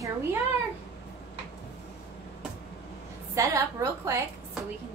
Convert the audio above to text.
Here we are. Set it up real quick so we can